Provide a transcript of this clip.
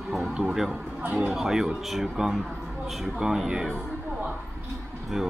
好多料哦，还有猪肝，猪肝也有，还有。